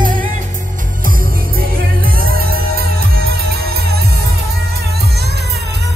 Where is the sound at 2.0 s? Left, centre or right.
Right.